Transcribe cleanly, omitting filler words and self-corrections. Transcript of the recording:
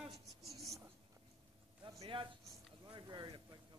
Up, bitch? I was wondering if you were gonna fucking come.